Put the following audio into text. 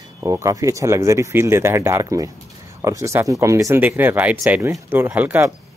वो काफ़ी अच्छा लग्जरी फील देता है डार्क में। और उसके साथ में कॉम्बिनेशन देख रहे हैं राइट साइड में, तो हल्का।